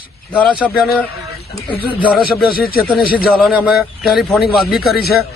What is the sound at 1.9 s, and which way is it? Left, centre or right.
Speech, centre.